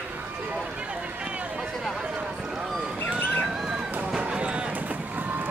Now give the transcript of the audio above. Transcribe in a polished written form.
開始啦，開始啦。